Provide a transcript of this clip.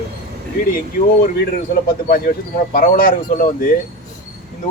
வீடு எங்கேயோ ஒரு வீடு இருக்க சொல்ல 10-15 வருஷத்துக்கு முன்னாடி பரவலாக இருக்க சொல்ல வந்து இந்த.